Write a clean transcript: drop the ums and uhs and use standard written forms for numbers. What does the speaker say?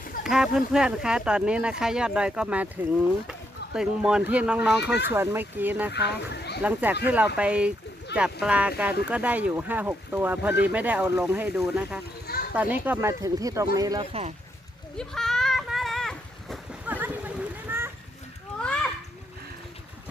ค่ะเพื่อนๆคะตอนนี้นะคะ ยอดดอยก็มาถึงตึงมนที่น้องๆเขาชวนเมื่อกี้นะคะ หลังจากที่เราไปจับปลากันก็ได้อยู่5-6ตัว พอดีไม่ได้เอาลงให้ดูนะคะ ตอนนี้ก็มาถึงที่ตรงนี้แล้วค่ะ พี่พามาเลย ก่อนมาถึงมันหินเลยมาโอ้ย